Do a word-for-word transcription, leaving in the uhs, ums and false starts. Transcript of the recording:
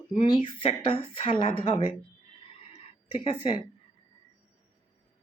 Mix একটা সালাদ হবে, ঠিক আছে?